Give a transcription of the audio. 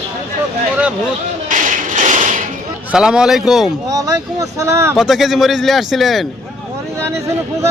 সালাম আলাইকুম। ওয়ালাইকুম আসসালাম। কত কেজি মরিচ নিয়ে আসছিলেন? মরিচ আনিছিল।